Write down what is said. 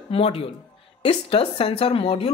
Module. इस touch sensor module.